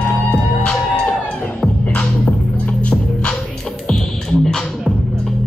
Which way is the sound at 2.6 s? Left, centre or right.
Left.